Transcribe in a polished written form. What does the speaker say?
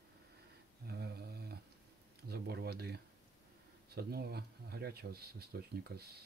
Забор воды с одного горячего источника.